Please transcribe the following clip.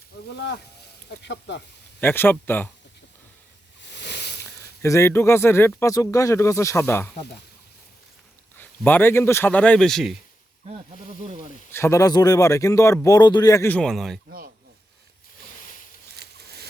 ওইগুলা এক সপ্তাহ। এক সপ্তাহ। এই যে এইটুক আছে রেড পাচক ঘাস, এটুক আছে সাদা। সাদা। বাড়ে কিন্তু সাদাটাই বেশি। হ্যাঁ, সাদাটা জোরে বাড়ে। সাদাটা জোরে বাড়ে, কিন্তু আর বড় দূরি একই সমান হয়। হ্যাঁ।